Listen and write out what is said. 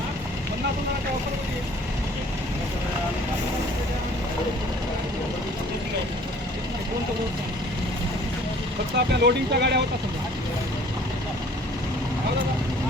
50,000च्या ऑफरमध्ये. फक्त आपल्या लोडिंगच्या गाड्या होता समजा. हो दादा.